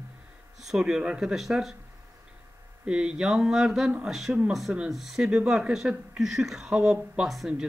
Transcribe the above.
Soruyor arkadaşlar. Yanlardan aşınmasının sebebi arkadaşlar düşük hava basıncı.